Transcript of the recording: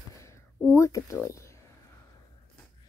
Wickedly.